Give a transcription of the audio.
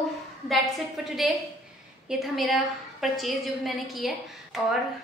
That's it for today. ये था मेरा परचेज जो भी मैंने किया है। और।